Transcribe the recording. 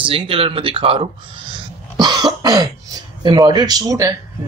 Zinc colour में दिखा रहा हूँ। एम्ब्रॉयडर्ड सूट है।